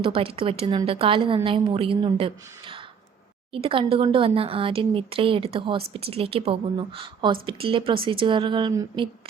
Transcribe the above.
പരിക്ക് പറ്റുന്നുണ്ട്, കാല് നന്നായി മുറിയുന്നുണ്ട്. ഇത് കണ്ടുകൊണ്ട് വന്ന ആര്യൻ മിത്രയെ എടുത്ത് ഹോസ്പിറ്റലിലേക്ക് പോകുന്നു. ഹോസ്പിറ്റലിലെ പ്രൊസീജിയറുകൾ മിത്ര.